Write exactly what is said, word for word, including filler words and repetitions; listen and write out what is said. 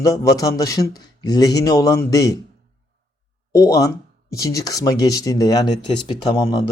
Vatandaşın lehine olan değil. O an ikinci kısma geçtiğinde, yani tespit tamamlandı.